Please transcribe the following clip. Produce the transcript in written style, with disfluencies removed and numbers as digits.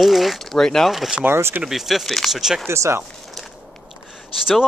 Cold right now, but tomorrow's going to be 50. So check this out. Still